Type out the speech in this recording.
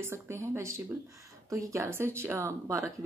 सकते हैं वेजिटेबल। तो ये 11 से 12 के।